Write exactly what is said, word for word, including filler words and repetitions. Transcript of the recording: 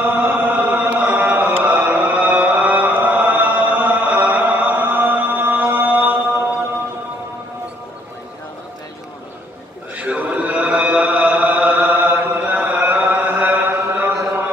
أشهد أن لا إله إلا الله.